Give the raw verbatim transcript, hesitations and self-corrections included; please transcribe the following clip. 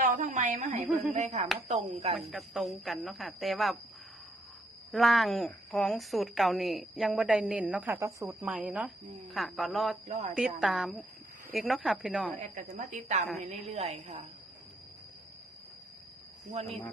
ก่าทั้งใหม่มาให้เบิ่งเลยค่ะมาตรงกัน มันก็ตรงกันเนาะค่ะ แต่ว่า ล่างของสูตรเก่านี่ยังบ่ได้เน้นเนาะค่ะ ก็สูตรใหม่เนาะค่ะ ก็รอ รออาจารย์ ติดตามอีกเนาะค่ะ พี่น้อง แอดก็จะมาติดตามให้เรื่อยๆค่ะ งวดนี้